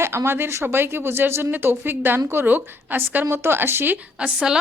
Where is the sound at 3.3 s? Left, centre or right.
Right.